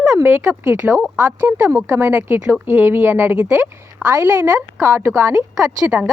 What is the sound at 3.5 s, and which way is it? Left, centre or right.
Speech, right.